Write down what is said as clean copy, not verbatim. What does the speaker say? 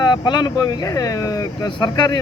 ಫಲಾನುಭವಿಗೆ ಸರ್ಕಾರಿ.